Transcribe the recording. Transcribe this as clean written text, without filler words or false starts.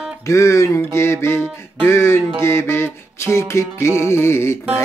Dün gibi, dün gibi çekip gitme.